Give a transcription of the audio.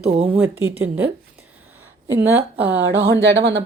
തോമും എത്തിയിട്ടുണ്ട്. ഇന്ന് ഡോഹൻ ചേട്ടൻ വന്നപ്പോൾ.